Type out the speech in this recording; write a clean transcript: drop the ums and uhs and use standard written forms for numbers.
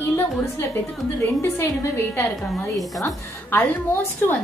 இல்ல ஒரு சில பேத்துக்கு வந்து ரெண்டு சைடுமே வெயிட்டா இருக்கிற மாதிரி இருக்கலாம். ஆல்மோஸ்ட்.